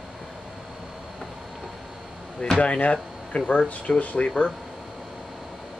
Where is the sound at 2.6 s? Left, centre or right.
Left.